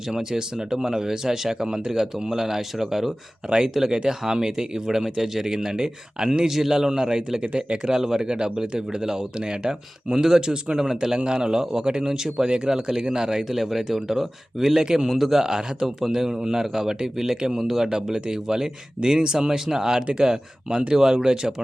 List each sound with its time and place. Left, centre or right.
0.1 s speech: right
3.4 s speech: right
6.5 s speech: centre
6.9 s speech: right
7.4 s speech: right
7.8 s speech: centre
10.8 s speech: centre
11.3 s speech: right
13.5 s speech: centre